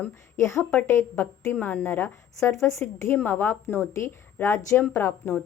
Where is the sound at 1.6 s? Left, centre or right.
Left.